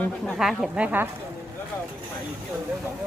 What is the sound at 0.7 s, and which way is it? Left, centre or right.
Speech, right.